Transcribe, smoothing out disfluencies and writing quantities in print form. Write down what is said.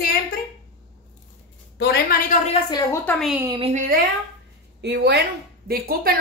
Siempre, poner manito arriba si les gustan mis videos. Y bueno, disculpen.